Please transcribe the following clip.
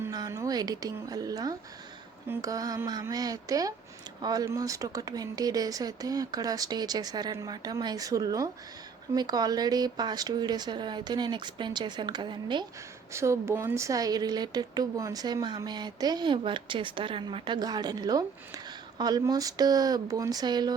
ఉన్నాను ఎడిటింగ్ వల్ల. ఇంకా మామయ్య అయితే ఆల్మోస్ట్ ఒక 20 డేస్ అయితే అక్కడ స్టే చేశారనమాట మైసూర్లో. మీకు already past videos అయితే నేను ఎక్స్ప్లెయిన్ చేశాను కదండి. So bonsai related to bonsai మామయ్య అయితే వర్క్ చేస్తారనమాట గార్డెన్లో. ఆల్మోస్ట్ బోన్సాయిలో.